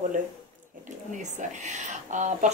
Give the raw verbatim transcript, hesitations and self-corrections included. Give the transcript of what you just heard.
সেইটোৱে। নিশ্চয়।